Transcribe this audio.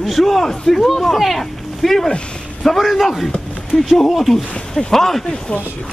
Що? Ти Руки! Ти мене! Забери нахуй! Ти чого тут? А?